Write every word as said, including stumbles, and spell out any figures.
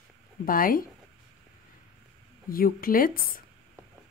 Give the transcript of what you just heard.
By Euclid's.